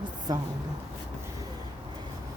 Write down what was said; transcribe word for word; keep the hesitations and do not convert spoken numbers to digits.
Залу.